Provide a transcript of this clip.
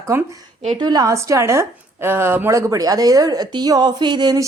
ഏറ്റവും ലാസ്റ്റാണ് മുളക് പൊടി. അതായത് തീ ഓഫ് ചെയ്തതിന്.